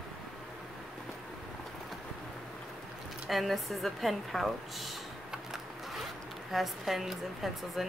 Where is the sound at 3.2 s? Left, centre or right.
Centre.